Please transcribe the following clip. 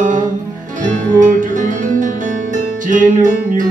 သူကိုတူ ကြည်နူးမြူ။